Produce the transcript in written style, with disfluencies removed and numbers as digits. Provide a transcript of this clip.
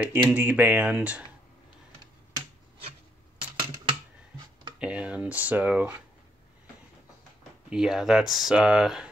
Indie band. And so, yeah, that's